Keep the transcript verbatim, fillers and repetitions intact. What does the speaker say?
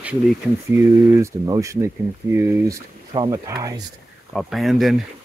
Sexually confused, emotionally confused, traumatized, abandoned.